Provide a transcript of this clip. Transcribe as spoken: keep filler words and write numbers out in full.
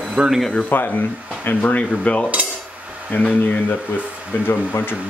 Burning up your platen and burning up your belt, and then you end up with a bunch of